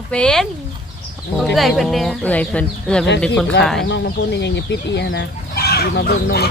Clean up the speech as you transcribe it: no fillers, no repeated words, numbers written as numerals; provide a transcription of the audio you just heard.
เป็น โอ้ เอื้อยเพิ่นเด้ เอื้อยเพิ่นเป็นคนขาย ทางน้องน้ำพุนี่ยังจะปิดอีกหั้นนะอยู่มาเบิ่งน้องน้ำ